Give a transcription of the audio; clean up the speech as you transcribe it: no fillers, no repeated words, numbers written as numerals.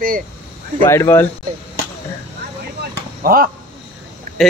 White ball.